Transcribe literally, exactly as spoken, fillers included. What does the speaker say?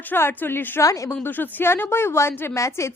আটচল্লিশ রান এবং দুশো ছিয়ানব্বই ওয়ানডে ম্যাচে।